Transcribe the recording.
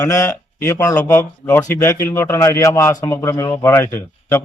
અને એ પણ લગભગ 1.5થી 2 કિલોમીટરના એરિયામાં આ સમગ્ર મેળો ભરાય છે.